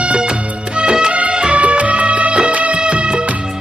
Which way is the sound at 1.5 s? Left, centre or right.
Right.